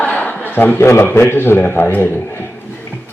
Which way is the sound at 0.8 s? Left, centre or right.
Left.